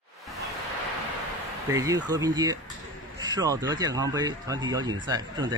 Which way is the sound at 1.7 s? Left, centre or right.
Centre.